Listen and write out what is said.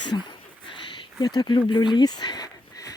Я так люблю ліс.